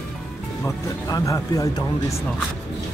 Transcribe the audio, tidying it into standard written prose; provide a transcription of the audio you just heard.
But I'm happy I done this now.